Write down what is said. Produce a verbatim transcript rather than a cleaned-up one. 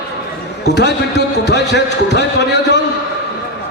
কোথায় বিদ্যুৎ, কোথায় সেচ, কোথায় পানীয় জল?